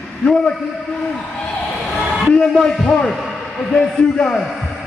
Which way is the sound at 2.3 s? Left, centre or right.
Centre.